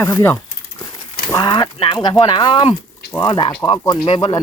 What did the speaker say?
ครับพี่น้อง ปาด หนามกันพ่อหนาม ขอด่าขอกลไปหมดแล้ว